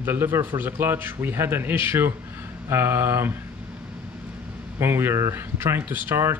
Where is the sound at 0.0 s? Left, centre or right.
Right.